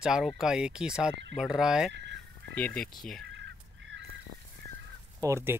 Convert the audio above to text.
चारों का एक ही साथ बढ़ रहा है, ये देखिए। और देखिए।